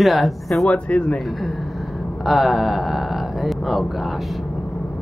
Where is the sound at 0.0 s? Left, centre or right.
Centre.